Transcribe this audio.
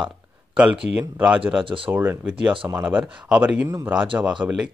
கல்கியின் ராஜராஜ சோழன் வித்தியாசமானவர். அவர் இன்னும் ராஜாவாகவில்லை.